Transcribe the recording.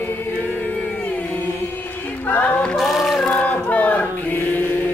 Kau pergi.